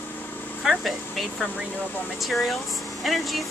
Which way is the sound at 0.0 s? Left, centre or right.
Left.